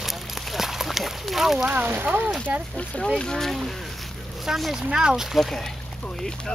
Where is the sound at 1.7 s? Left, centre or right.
Right.